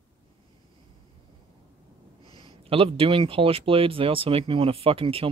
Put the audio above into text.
I love doing polish blades. They also make me want to fucking kill